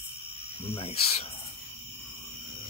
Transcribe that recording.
Nice.